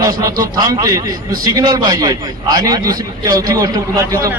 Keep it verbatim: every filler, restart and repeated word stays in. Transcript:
असला तो थांबते, सिग्नल पाहिजे. आणि दुसरी चौथी गोष्ट, पुन्हा तिथं.